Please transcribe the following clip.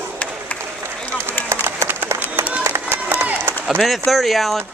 A minute 30, Alan.